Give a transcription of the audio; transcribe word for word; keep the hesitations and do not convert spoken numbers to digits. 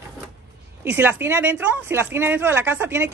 Y si las tiene adentro, si las tiene adentro de la casa, tiene que